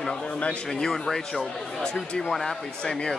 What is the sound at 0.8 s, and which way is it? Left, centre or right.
A man's voice, centre.